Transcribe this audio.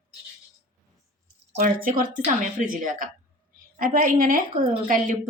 കുഴച്ച് കുറച്ച് സമയം ഫ്രിഡ്ജിൽ വെക്കാം. അപ്പോൾ ഇങ്ങനെ കല്ലുപ്പ്.